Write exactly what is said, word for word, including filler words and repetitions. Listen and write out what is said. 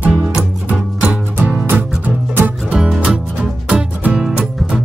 (no speech)